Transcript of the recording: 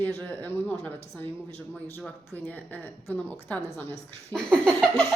Że mój mąż nawet czasami mówi, że w moich żyłach płyną oktany zamiast krwi.